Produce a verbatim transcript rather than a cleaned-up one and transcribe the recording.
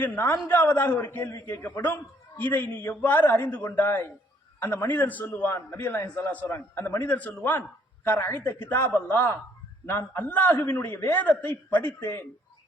நான்காவதாக ஒரு கேள்வி கேட்கப்படும், இதை நீ எவ்வாறு அறிந்து கொண்டாய்? அந்த மனிதன் சொல்லுவான், நபி அல்லாஹ் ஸல்லல்லாஹு சொல்றாங்க, அந்த மனிதன் சொல்லுவான், கரஅய்த கிதாப் அல்லாஹ், நான் அல்லாஹுவினுடைய வேதத்தை படித்தேன்.